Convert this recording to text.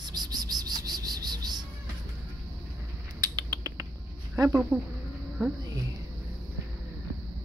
Hi, Boo Boo. Hi.